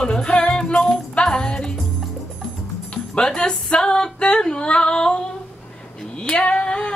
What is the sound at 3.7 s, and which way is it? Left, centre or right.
Female singing, centre.